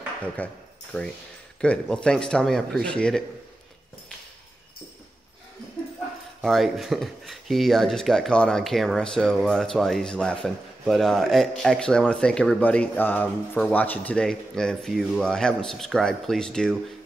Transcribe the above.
Okay, great. Good. Well, thanks, Tommy. I appreciate it. All right. He just got caught on camera, so that's why he's laughing. But actually, I want to thank everybody for watching today. If you haven't subscribed, please do.